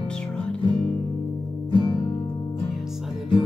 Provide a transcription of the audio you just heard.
Trodden. Yes, hallelujah.